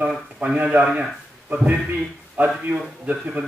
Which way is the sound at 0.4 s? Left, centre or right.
Centre.